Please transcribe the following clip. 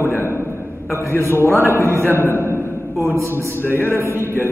akked iẓuran akked idammen. Ur nettmeslay ara f igad